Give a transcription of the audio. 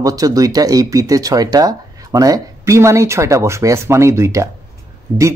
সর্বোচ্চ দুইটা, এই পিতে ছয়টা, মানে পি মানেই ছয়টা বসবে, এস মানেই দুইটা, ডি।